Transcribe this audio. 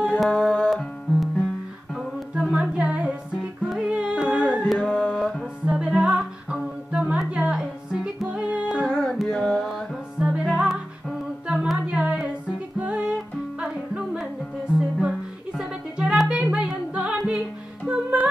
Onta madia esikikoye. Masabera onta madia esikikoye. Masabera onta madia esikikoye. Bayulumene teseba isebete jarabi mayandoni.